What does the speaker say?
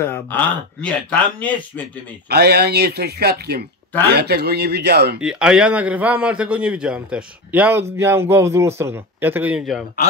A? Nie, tam nie jest święte miejsce. A ja nie jestem świadkiem. Tak? Ja tego nie widziałem. A ja nagrywałem, ale tego nie widziałem też. Ja miałem głowę w drugą stronę. Ja tego nie widziałem.